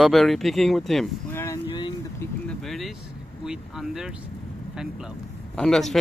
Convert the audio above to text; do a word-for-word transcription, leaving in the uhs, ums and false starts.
Strawberry picking with him. We are enjoying the picking the berries with Anders fan club. Anders.